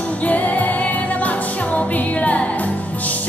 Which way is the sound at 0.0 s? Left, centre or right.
Left.